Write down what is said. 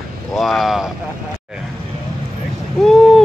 Wow. Woo.